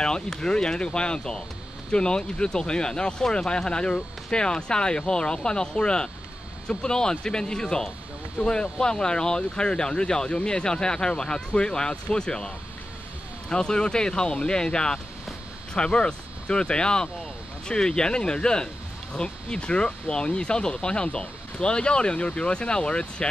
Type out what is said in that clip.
然后一直沿着这个方向走，就能一直走很远。但是后刃发现汉达就是这样下来以后，然后换到后刃，就不能往这边继续走，就会换过来，然后就开始两只脚就面向山下开始往下推，往下搓雪了。然后所以说这一趟我们练一下 traverse，就是怎样去沿着你的刃横一直往你想走的方向走。主要的要领就是，比如说现在我是前。